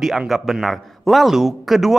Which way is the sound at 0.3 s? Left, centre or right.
Centre.